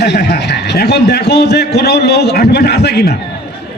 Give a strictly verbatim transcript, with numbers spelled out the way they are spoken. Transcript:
এখন দেখো যে কোনো লোক আশেপাশে আছে কিনা।